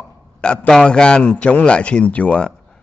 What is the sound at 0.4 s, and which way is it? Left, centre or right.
A man's voice, centre.